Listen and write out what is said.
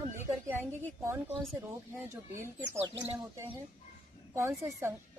हम लेकर के आएंगे कि कौन कौन से रोग हैं जो बेल के पौधे में होते हैं, कौन से।